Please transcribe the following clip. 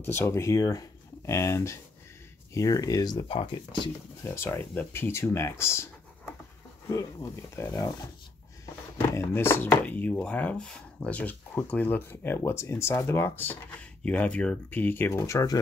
Put this over here, and here is the Pocket 2, sorry, the P2 Max. We'll get that out. And this is what you will have. Let's just quickly look at what's inside the box. You have your PD cable charger.